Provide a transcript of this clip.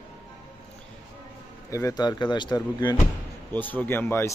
Evet arkadaşlar, bugün Volkswagen bayisi.